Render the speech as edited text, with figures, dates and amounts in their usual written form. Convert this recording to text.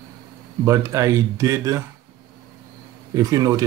But I did, if you notice,